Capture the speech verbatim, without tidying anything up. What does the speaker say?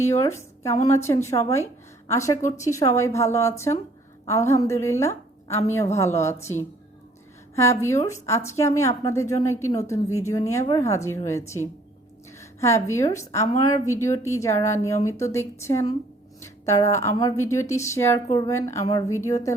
Viewers, কেমন আছেন সবাই? আশা করছি সবাই ভালো আছেন। আলহামদুলিল্লাহ, আমিও ভালো আছি। হ্যাঁ ভিউয়ার্স, আজকে আমি আপনাদের জন্য একটি নতুন ভিডিও নিয়ে আবার হাজির হয়েছি। হ্যাঁ ভিউয়ার্স, আমার ভিডিওটি যারা নিয়মিত দেখছেন তারা আমার ভিডিওটি শেয়ার করবেন, আমার ভিডিওতে।